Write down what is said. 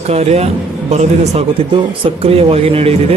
ಕಾರ್ಯ ಭರದಿಂದ ಸಾಗುತ್ತಿದ್ದು, ಸಕ್ರಿಯವಾಗಿ ನಡೆಯುತ್ತಿದೆ.